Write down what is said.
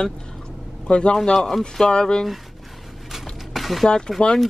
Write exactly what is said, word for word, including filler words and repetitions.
'Cause y'all know I'm starving. Besides one